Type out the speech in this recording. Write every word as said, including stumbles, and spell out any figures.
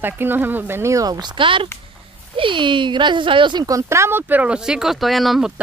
Aquí nos hemos venido a buscar y gracias a Dios encontramos, pero los chicos todavía no han botado.